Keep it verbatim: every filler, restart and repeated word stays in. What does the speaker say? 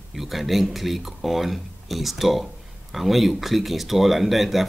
You can then click on install, and when you click install, another interface.